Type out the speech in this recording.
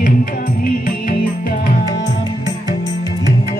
Hitam.